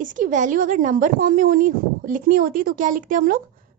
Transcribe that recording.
इसकी वैल्यू अगर number form में लिखनी होती तो क्या लिखते हम लोग?